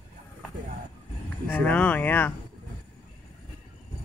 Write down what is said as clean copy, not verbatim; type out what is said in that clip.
I know, yeah.